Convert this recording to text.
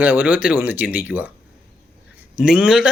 നിങ്ങൾ ഓരോരുത്തരും ഒന്ന് ചിന്തിക്കുക. നിങ്ങളുടെ